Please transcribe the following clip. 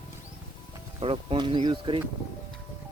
થોડોક phone use કરી.